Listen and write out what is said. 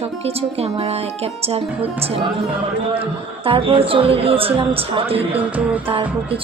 সব কিছু ক্যামেরায় ক্যাপচার হচ্ছে না। তারপর চলে গিয়েছিলাম ছাদে, কিন্তু তারপর কিছু।